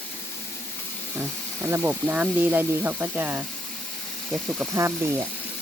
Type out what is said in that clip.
ถ้าระบบน้ำดีอะไรดีเขาก็จะสุขภาพดีอ่ะ